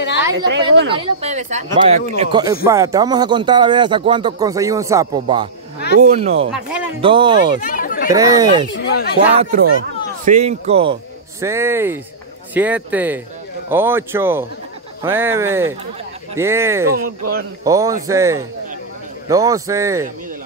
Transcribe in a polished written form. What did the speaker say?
Ay, lo puede tocar y lo puede besar. Vaya, vaya, te vamos a contar a ver hasta cuánto conseguí un sapo, va. 1, 2, 3, 4, 5, 6, 7, 8, 9, 10, 11, 12.